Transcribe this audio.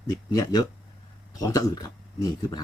ดิบเนี่ยเยอะ ท้องจะอืดครับนี่คือปัญหา